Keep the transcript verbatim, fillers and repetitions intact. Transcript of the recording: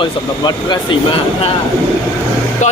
สำหรับวัดพระศรีมหาธาตุ ก็